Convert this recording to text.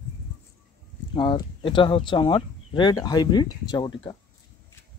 আর এটা হচ্ছে আমার রেড হাইব্রিড জাবটিকা।